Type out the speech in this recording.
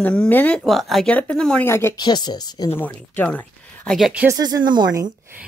The minute, well, I get up in the morning, I get kisses in the morning, don't I? I get kisses in the morning.